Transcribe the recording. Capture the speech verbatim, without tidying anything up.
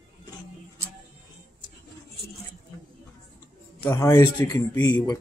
The highest you can be with.